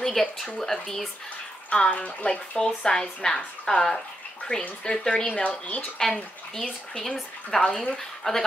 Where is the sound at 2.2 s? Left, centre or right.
Left.